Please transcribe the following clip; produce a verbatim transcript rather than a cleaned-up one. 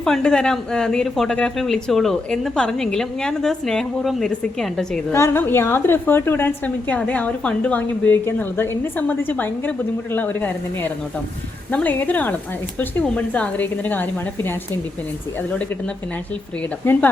Fund തരാം, ഏഹ് നീ ഒരു ഫോട്ടോഗ്രാഫറെ വിളിച്ചോളൂ എന്ന് പറഞ്ഞെങ്കിലും ഞാനത് സ്നേഹപൂർവ്വം നിരസിക്കുകയാണ് കേട്ടോ ചെയ്തത്. കാരണം യാതൊരു എഫേർട്ടും ഇടാൻ ശ്രമിക്കാതെ ആ ഒരു ഫണ്ട് വാങ്ങി ഉപയോഗിക്കുക എന്നുള്ളത് എന്നെ സംബന്ധിച്ച് ഭയങ്കര ബുദ്ധിമുട്ടുള്ള ഒരു കാര്യം തന്നെയായിരുന്നു കേട്ടോ. നമ്മൾ ഏതൊരാളും, എസ്പെഷ്യലി വുമൺസ് ആഗ്രഹിക്കുന്ന ഒരു കാര്യമാണ് ഫിനാൻഷ്യൽ ഇൻഡിപെൻഡൻസി, അതിലൂടെ കിട്ടുന്ന ഫിനാൻഷ്യൽ ഫ്രീഡം. ഞാൻ.